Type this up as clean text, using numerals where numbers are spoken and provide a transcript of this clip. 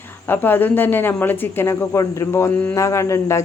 അപ്പോൾ അതും തന്നെ നമ്മൾ ചിക്കനൊക്കെ കൊണ്ടുവരുമ്പോൾ ഒന്നാ കണ്ട് ഉണ്ടാക്കി.